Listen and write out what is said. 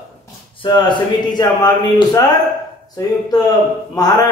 समितीच्या मागणीनुसार संयुक्त महाराष्ट्र.